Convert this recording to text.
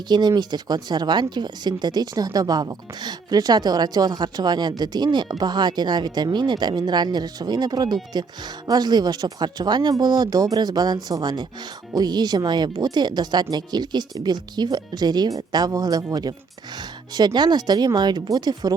Які не містять консервантів, синтетичних добавок. Включати у раціон харчування дитини багаті на вітаміни та мінеральні речовини продукти. Важливо, щоб харчування було добре збалансоване. У їжі має бути достатня кількість білків, жирів та вуглеводів. Щодня на столі мають бути фрукти.